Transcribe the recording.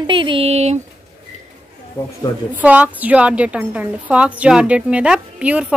అంటే ఇది pox georgette అంటండి. ఫాక్స్ జార్జెట్ మీద ప్యూర్.